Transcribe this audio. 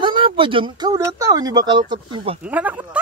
Kenapa, John? Kau udah tahu ini bakal ketimpa. Mana aku